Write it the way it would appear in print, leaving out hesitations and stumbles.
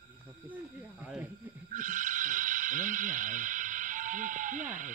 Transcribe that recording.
Emang dia.